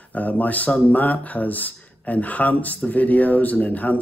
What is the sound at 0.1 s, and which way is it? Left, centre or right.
Speech, left.